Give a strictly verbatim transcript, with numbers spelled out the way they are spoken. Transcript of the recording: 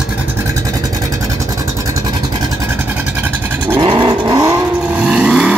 (no speech)